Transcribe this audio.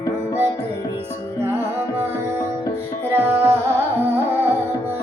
ಅವತರಿಸು Rama Rama.